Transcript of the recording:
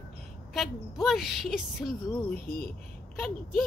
Как божьи слуги, как.